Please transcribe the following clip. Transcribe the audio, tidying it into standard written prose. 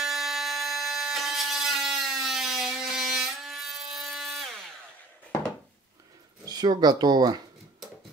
Все готово.